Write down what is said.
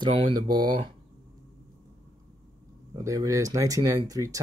Throwing the ball. So there it is, 1993